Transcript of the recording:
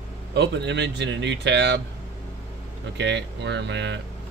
Open image in a new tab. Okay, where am I at?